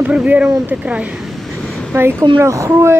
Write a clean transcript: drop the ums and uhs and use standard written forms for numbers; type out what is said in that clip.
Probeer om hom te kry. Maar hier kom nou groot.